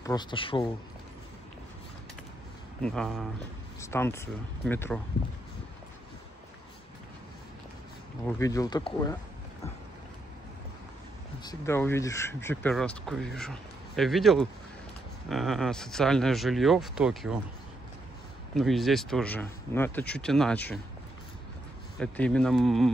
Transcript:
Просто шел на станцию метро. Увидел такое. Всегда увидишь. Вообще первый раз такое вижу. Я видел социальное жилье в Токио. Ну и здесь тоже. Но это чуть иначе. Это именно